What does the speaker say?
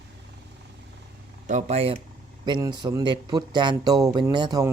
ต่อไปเป็นสมเด็จพุทธจารย์โตเป็นเนื้อทอง